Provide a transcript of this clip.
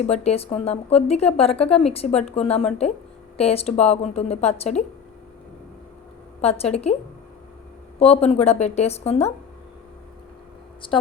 పట్టేసుకుందాం. కొద్దిగా బరకగా mixie పట్టుకున్నామంటే taste బాగుంటుంది పచ్చడికి. పోపును కూడా పెట్టేసుకుందాం. స్టవ్.